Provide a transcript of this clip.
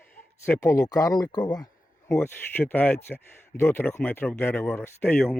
Це полукарликова, ось вважається, до 3 метрів дерево росте, його.